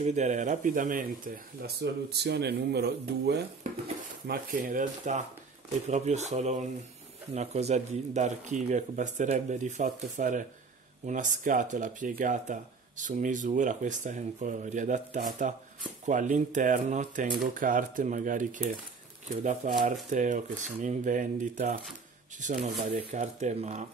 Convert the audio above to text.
Vedere rapidamente la soluzione numero 2, ma che in realtà è proprio solo una cosa d'archivio, ecco, basterebbe di fatto fare una scatola piegata su misura, questa è un po' riadattata, qua all'interno tengo carte magari che ho da parte o che sono in vendita, ci sono varie carte ma